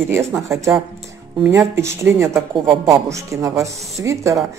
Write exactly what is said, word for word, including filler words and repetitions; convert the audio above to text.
Интересно, хотя у меня впечатление такого бабушкиного свитера.